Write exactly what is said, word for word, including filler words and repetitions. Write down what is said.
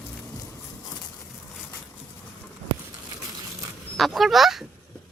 Of করবো।